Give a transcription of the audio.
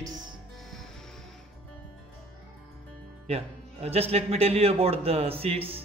Yeah, just let me tell you about the seeds.